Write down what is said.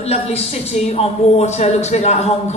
Lovely city on water, looks a bit like Hong Kong.